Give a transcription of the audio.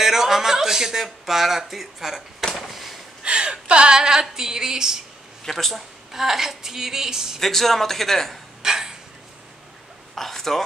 Ξέρω άμα το έχετε Παρατηρήσει. Για πες το. Παρατηρήσει. Δεν ξέρω άμα το έχετε. Αυτό.